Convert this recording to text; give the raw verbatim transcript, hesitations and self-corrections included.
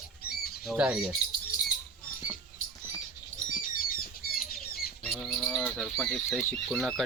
જાહેર. સરપંચ એક સહી સિક્કો ના.